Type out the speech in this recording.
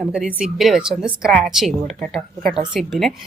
നമുക്കത് ഈ സിബിൽ വെച്ചൊന്ന് സ്ക്രാച്ച് ചെയ്ത് കൊടുക്കാം കേട്ടോ. കേട്ടോ, സിബിന്.